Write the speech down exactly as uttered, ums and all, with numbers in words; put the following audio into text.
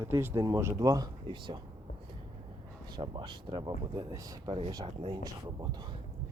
Тиждень, може два, і все. Шабаш, треба буде десь переїжджати на іншу роботу.